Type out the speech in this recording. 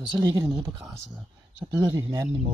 Og så ligger de nede på græsset, og så bider de hinanden i munden.